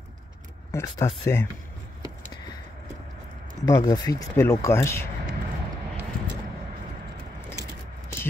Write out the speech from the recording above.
Ăsta se bagă fix pe locaș. Și